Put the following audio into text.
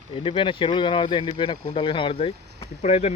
ఎండిపోయిన చెరువులు కనబడతాయి, ఎండిపోయిన కుంటలు కనబడతాయి. ఇప్పుడైతే.